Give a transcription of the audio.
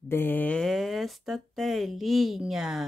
desta telinha.